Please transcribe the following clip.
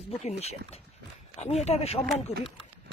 ফেসবুকে নিষেধ। আমি এটাকে সম্মান করি।